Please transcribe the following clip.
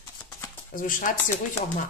Also schreib's dir ruhig auch mal.